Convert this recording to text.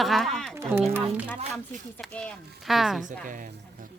คะโอ้ นัดทำCT scan ค่ะ สแกนครับ